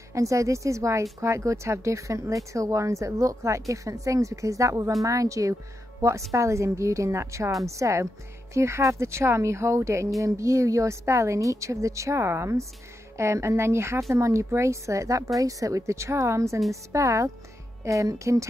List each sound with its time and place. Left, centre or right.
0.1 s a woman's voice: right